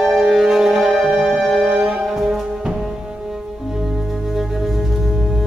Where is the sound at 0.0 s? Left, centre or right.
Centre.